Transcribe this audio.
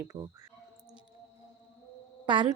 নেব।